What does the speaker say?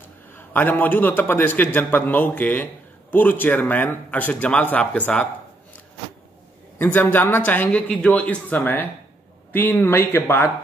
आज हम मौजूद उत्तर प्रदेश के जनपद मऊ के पूर्व चेयरमैन अरशद जमाल साहब के साथ। इनसे हम जानना चाहेंगे कि जो इस समय 3 मई के बाद।